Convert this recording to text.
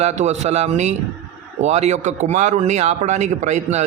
వస్సలాంని, వారి యొక్క కుమారుణ్ణి ఆపడానికి ప్రయత్నాలు.